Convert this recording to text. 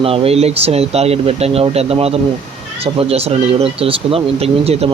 1000 likes అనేది target పెట్టాం కాబట్టి ఎంత మాత్రం సపోర్ట్ చేస్తారనేది కూడా తెలుసుకుందాం. ఇంతకు మించి అయితే.